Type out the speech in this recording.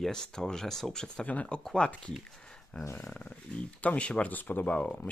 Jest to, że są przedstawione okładki. I to mi się bardzo spodobało.